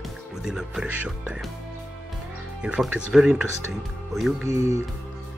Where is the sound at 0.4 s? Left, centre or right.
Centre.